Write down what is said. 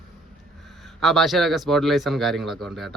ആ ഭാഷയിലൊക്കെ സ്പോട്ട്ലൈസും കാര്യങ്ങളൊക്കെ ഉണ്ട് കേട്ടോ.